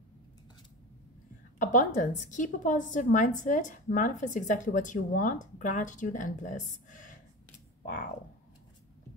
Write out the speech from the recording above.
Abundance. Keep a positive mindset. Manifest exactly what you want. Gratitude and bliss. Wow.